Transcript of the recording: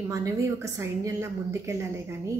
మనమే ఒక సైన్యంలా ముందుకెళ్ళాలే కానీ.